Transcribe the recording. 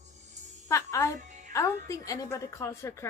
But I don't think anybody calls her.